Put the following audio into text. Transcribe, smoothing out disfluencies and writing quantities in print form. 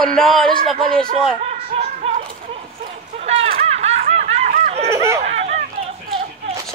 No, this is the funniest one.